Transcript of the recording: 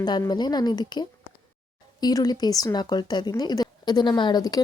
ಅದಾದಮೇಲೆ ನಾನು ಇದಕ್ಕೆ ಈರುಳ್ಳಿ ಪೇಸ್ಟನ್ನು ಹಾಕ್ಕೊಳ್ತಾ ಇದ್ದೀನಿ. ಇದನ್ನು ಮಾಡೋದಕ್ಕೆ.